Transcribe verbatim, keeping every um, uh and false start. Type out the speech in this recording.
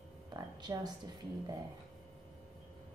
but just a few there.